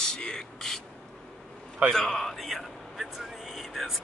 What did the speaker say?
駅入る？いや、別にいいです。